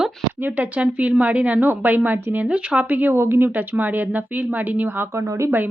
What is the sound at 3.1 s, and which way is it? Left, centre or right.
A woman's voice, right.